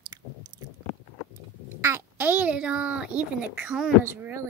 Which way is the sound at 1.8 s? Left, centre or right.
Centre.